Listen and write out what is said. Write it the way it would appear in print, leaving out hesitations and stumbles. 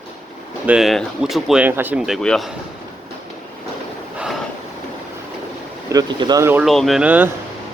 네, 우측 보행 하시면 되고요. 이렇게 계단을 올라오면은